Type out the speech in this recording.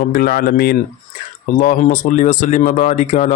റബ്ബിൽ ആലമീൻ. അല്ലാഹുമ്മ സ്വല്ലി വസല്ലിം വബാരിക് അലാ.